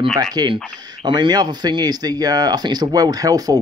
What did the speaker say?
Back in. I mean, the other thing is I think it's the World Health